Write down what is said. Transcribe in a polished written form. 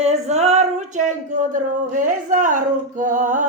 За рученьку, другий за рукав.